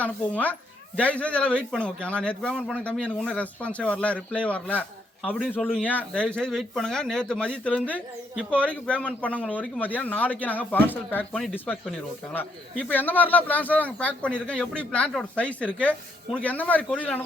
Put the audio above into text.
அனுப்புவோங்க. தயவுசெய்து எல்லாம் வெயிட் பண்ணுங்க, ஓகேங்களா? நேற்று பேமெண்ட் பண்ணுங்க தம்பி, எனக்கு ஒன்றும் ரெஸ்பான்ஸே வரல, ரிப்ளை வரல அப்படின்னு சொல்லுவீங்க. தயவுசெய்து வெயிட் பண்ணுங்கள். நேற்று மதியத்துலேருந்து இப்போ வரைக்கும் பேமெண்ட் பண்ணவங்க வரைக்கும் பார்த்தீங்கன்னா நாளைக்கு நாங்கள் பார்சல் பேக் பண்ணி டிஸ்பேச் பண்ணிடுவோம், ஓகேங்களா? இப்போ எந்த மாதிரிலாம் பிளான்ஸ் நாங்கள் பேக் பண்ணியிருக்கோம், எப்படி பிளான்ட்டோட சைஸ் இருக்குது, உங்களுக்கு எந்த மாதிரி கொரியர்.